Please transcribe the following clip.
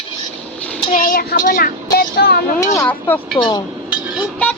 আমি এটা খাবো না। তো আস্তে আস্তে।